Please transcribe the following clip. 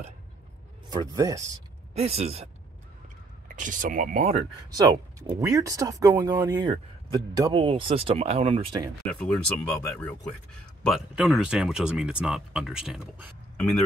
For this is actually somewhat modern. So, weird stuff going on here. The double system, I don't understand. I have to learn something about that real quick. But I don't understand, which doesn't mean it's not understandable. I mean, there